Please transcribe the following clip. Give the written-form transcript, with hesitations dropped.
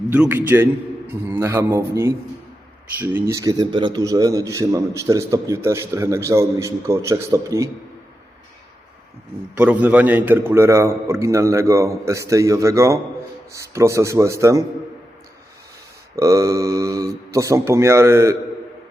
Drugi dzień na hamowni przy niskiej temperaturze. No dzisiaj mamy 4 stopnie, też się trochę nagrzało, mieliśmy około 3 stopni. Porównywanie intercoolera oryginalnego STI-owego z Process Westem. To są pomiary.